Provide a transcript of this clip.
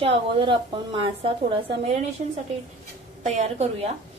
अगोदर आपण मासा थोडासा मॅरिनेशनसाठी तयार करूया.